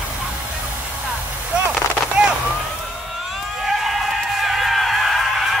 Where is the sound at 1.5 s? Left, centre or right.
Centre.